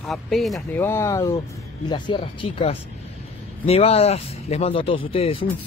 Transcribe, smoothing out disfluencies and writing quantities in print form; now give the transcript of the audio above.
Apenas nevado y las sierras chicas nevadas. Les mando a todos ustedes un